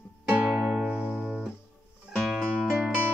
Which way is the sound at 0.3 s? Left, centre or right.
Centre.